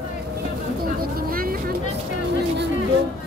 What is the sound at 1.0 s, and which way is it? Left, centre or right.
Vehicle, right.